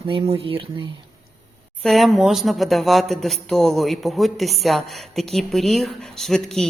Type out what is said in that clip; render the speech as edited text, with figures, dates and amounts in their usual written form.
Неймовірний. Це можна подавати до столу. І погодьтеся, такий пиріг швидкий.